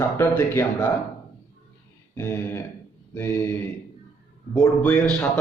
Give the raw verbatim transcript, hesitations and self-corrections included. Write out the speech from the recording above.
Chapter থেকে আমরা board বইয়ের সাতাশ।